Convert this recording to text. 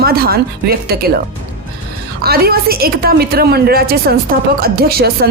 समाधान व्यक्त केलं. आदिवासी एकता मित्र मंडळाचे संस्थापक अध्यक्ष.